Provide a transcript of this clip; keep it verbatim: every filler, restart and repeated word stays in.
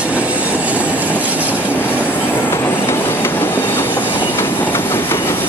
(no speech)